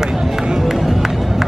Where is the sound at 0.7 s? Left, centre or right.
Centre.